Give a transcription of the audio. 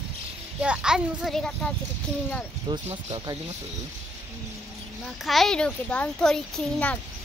いや、あの鳥がたちが気になる。どうしますか？帰ります？まあ帰るけど、あの鳥気になる。